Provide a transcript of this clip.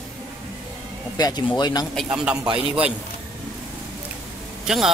បំពាក់ជាមួយនឹង XM18 នេះវិញអញ្ចឹង។